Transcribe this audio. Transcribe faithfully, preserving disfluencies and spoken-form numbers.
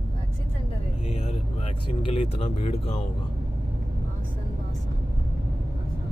Vaccine centre है। नहीं यार, वैक्सीन के लिए इतना भीड़ कहाँ होगा। आसन वासन।